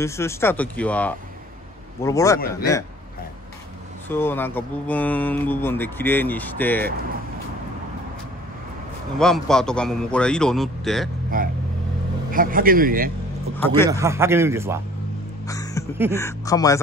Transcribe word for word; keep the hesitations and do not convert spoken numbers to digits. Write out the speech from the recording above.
入手した時はボロボロやったよね。はい。そう、なんか部分部分で綺麗にして、バンパーとかももうこれ色塗って。はい。は、はけ塗りね。はけ、は、はけ塗りですわ。かまやさん。